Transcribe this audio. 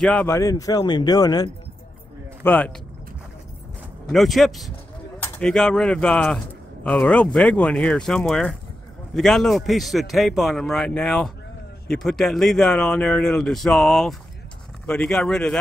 Job. I didn't film him doing it, but no chips. He got rid of a real big one here somewhere. He got a little piece of tape on him right now. You put that, leave that on there and it'll dissolve. But he got rid of that.